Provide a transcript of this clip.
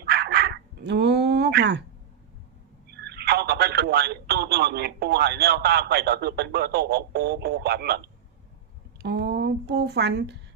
โอ้ ค่ะ เขาก็เป็นปูให้ ตู้นี่ปูให้แนวทางไปก็คือเป็นเบอร์โทรของปู ปูฝันน่ะ อ๋อ ปู่ฝัน